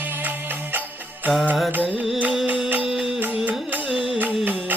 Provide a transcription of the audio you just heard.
காதல்.